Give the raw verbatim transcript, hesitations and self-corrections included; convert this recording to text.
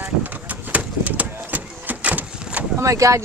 Oh my God.